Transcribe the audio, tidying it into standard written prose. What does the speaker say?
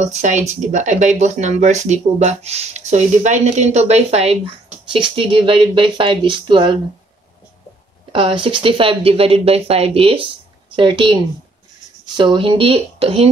Sides, di ba? Ay, by both numbers, di po ba? So, i-divide natin to by 5. 60 divided by 5 is 12. 65 divided by 5 is 13. So, hindi